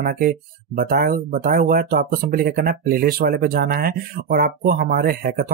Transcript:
बना के बताया हुआ है। तो आपको सिंपली क्या करना है, प्लेलिस्ट वाले पे जाना है और आपको हमारे हैकाथॉन।